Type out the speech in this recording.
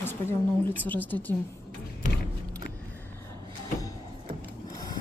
Сейчас пойдем на улицу раздадим.